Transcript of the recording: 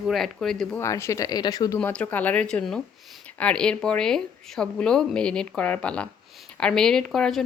গুঁড়ো অ্যাড করে দেবো। আর এটা শুধুমাত্র কালারের জন্য। আর এরপরে সবগুলো মেরিনেট করার পালা। আর মেরিনেট করার জন্য।